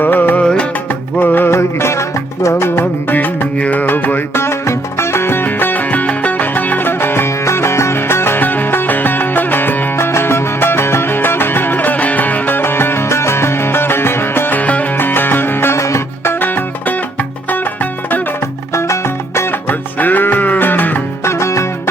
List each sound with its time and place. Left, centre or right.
0.0 s music: left
0.4 s music: centre
1.2 s music: left
1.5 s music: left
2.6 s music: left
4.4 s music: left
10.0 s music: left
15.8 s music: left
16.3 s music: left
18.7 s music: left
19.6 s music: left
21.2 s music: left